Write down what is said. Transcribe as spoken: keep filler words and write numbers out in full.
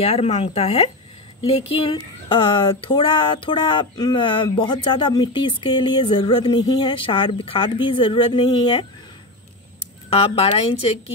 Care मांगता है, लेकिन थोड़ा थोड़ा बहुत ज़्यादा मिट्टी इसके लिए ज़रूरत नहीं है, सार खाद भी ज़रूरत नहीं है। आप बारह इंच की।